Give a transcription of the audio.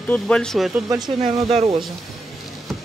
Тот большой, а тот большой, наверное, дороже.